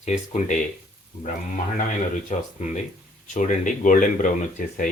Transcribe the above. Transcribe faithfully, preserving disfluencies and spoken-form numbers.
చేసుకుంటే బ్రహ్మాండమైన రుచి వస్తుంది. చూడండి, గోల్డెన్ బ్రౌన్ వచ్చేసాయి.